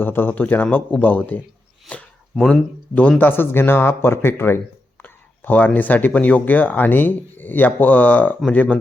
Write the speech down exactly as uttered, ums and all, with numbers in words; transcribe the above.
तसा तसा तो चणा मग उभा होते. म्हणून दोन तासच घेणं हा परफेक्ट राहील, फवारणीसाठी पण योग्य आणि या प म्हणजे.